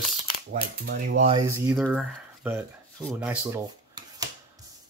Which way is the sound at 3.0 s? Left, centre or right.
Centre.